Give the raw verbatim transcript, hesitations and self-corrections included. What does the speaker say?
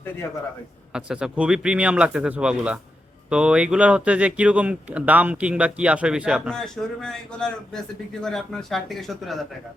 দিয়ে করা হয়েছে। আচ্ছা আচ্ছা, খুবই প্রিমিয়াম লাগতেছে সোফাগুলা। তো এইগুলার হচ্ছে যে কিরকম দাম কিংবা কি আসয় বিষয় আপনার? আপনার শোরুমে এগুলার বেচে বিক্রি করে আপনার ষাট থেকে সত্তর হাজার টাকা।